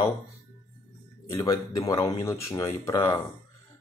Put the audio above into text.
Ele vai demorar um minutinho aí para.